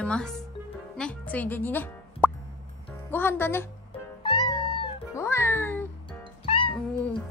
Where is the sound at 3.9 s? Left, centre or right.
Centre.